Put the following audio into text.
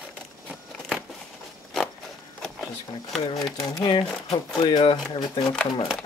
Just going to cut it right down here. Hopefully everything will come out.